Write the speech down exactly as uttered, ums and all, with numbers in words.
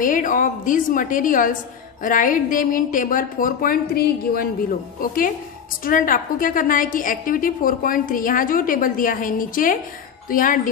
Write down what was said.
Made of these materials, write them in table four point three given below. Okay student, आपको क्या करना है कि activity four point three यहाँ जो टेबल दिया है नीचे, तो यहाँ।